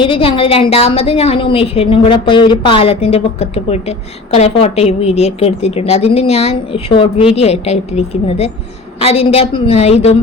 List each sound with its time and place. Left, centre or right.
0.0 s a woman's voice: left